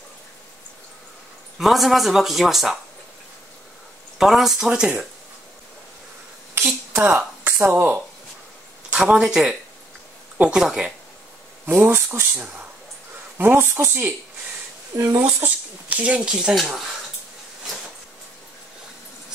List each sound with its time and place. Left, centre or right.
1.6 s speech: centre
4.2 s speech: centre
6.6 s speech: right
8.9 s speech: centre
11.9 s speech: right
15.2 s speech: right; by 16.9 s centre